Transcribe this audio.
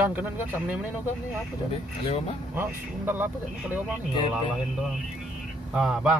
Kenen kan, saq mene-mene no kan, ni apa jaq ni? Kali Omang. Ah, sundal apa jaq ni kali Omang ni, ngelalahin doang. Ah, Bang.